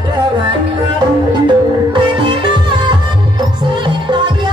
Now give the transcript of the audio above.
Dewekan.